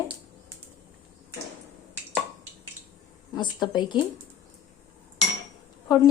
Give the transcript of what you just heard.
मस्तपैकी फोडणी.